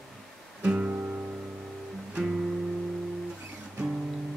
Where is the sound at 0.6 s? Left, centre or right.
Centre.